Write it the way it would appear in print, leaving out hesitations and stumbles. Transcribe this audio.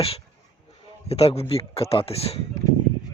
І так в бік кататись.